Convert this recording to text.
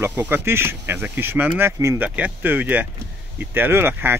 Ablakokat is, ezek is mennek, mind a kettő, ugye itt elől, a